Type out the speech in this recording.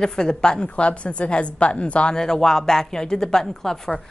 For the Button Club, since it has buttons on it a while back. You know, I did the Button Club for